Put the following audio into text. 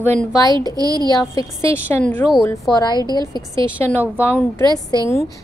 When wide area fixation roll for ideal fixation of wound dressing.